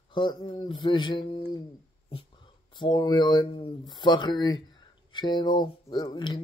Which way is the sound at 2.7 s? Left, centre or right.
Centre.